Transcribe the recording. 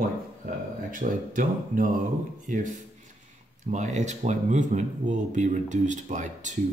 Actually, I don't know if my xPoint movement will be reduced by 2